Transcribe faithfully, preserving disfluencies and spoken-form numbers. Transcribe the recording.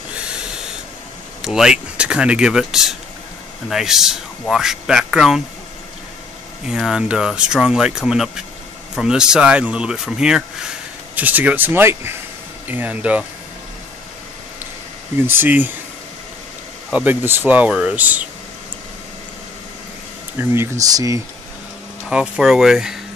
The light to kind of give it a nice washed background, and uh, strong light coming up from this side and a little bit from here, just to give it some light. And uh, you can see how big this flower is, and you can see how far away.